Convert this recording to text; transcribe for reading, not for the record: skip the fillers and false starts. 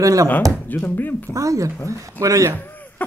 En el amor. Ah, yo también, po. Ah, ya. Bueno, ya.